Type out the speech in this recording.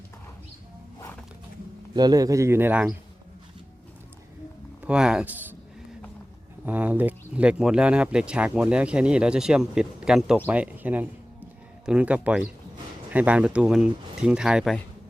Roller ก็จะอยู่ในราง เพราะว่า เหล็กหมดแล้วนะครับเหล็กฉากหมดแล้วแค่นี้เราจะเชื่อมปิดกันตกไว้แค่นั้น ตรงนั้นก็ปล่อย ให้บานประตูมันทิ้งท้ายไป